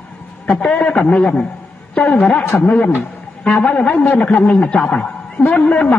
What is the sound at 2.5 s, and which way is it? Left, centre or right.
A man's voice, left.